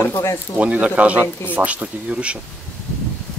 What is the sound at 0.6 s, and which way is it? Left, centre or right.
Speech, right.